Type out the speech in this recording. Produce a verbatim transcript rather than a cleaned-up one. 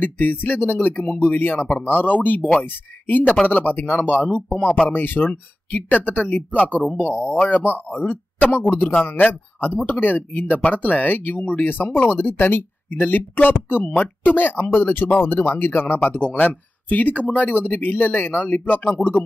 நடித்து சில தினங்களுக்கு முன்பு வெளியான படம் தான் ரவுடி பாய்ஸ். இந்த படத்துல பாத்தீங்கன்னா நம்ம அனுபமா பரமேஸ்வரன் கிட்டத்தட்ட லிப்லாக்க ரொம்ப ஆழமா அழுத்தமா கொடுத்துருக்காங்க. அது மட்டும் கிடையாது, இந்த படத்துல இவங்களுடைய சம்பளம் வந்துட்டு தனி. இந்த லிப்லாக்கு மட்டுமே ஐம்பது லட்ச ரூபாய் வந்துட்டு வாங்கியிருக்காங்கன்னா பாத்துக்கோங்களேன். ஸோ இதுக்கு முன்னாடி வந்துட்டு இல்ல இல்ல என்னால் லிப்லாக்லாம் கொடுக்க